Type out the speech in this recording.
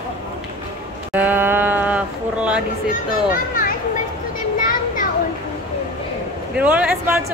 Ya, Furla di situ. Mama, ich möchte zu dem Laden da unten. Wir wollen erstmal.